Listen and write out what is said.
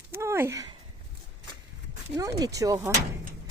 Ой, ну нічого.